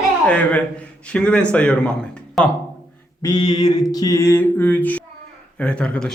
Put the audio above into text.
Evet. Şimdi ben sayıyorum Ahmet. Tamam. 1, 2, 3. Evet arkadaşlar.